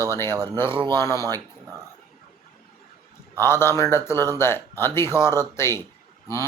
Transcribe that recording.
அவர் நிர்வாணமாக்கினார். ஆதாமினிடத்தில் இருந்த அதிகாரத்தை.